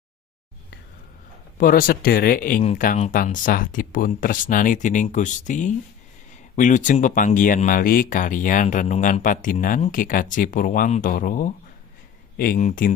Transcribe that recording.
Para sederek ingkang tansah dipun tresnani dening Gusti, wilujeng pepanggihan malih kaliyan renungan padinan GKJ Purwantara ing dinten.